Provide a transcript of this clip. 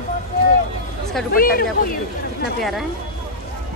इसका दुपट्टा भी आपको कितना प्यारा है।